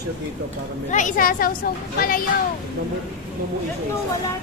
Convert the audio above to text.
Dito para may Ay, isasawsaw mo pala yun. Tikman mo isa-isa.